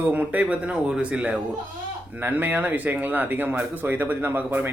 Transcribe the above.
முட்டை பற்றின ஒரு சில நன்மையான விஷயங்கள் தான் அதிகமாக இருக்குது. ஸோ இதை பற்றி தான் பார்க்க போகிறோம்.